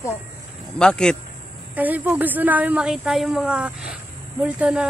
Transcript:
Po. Bakit? Kasi po gusto namin makita yung mga multo na.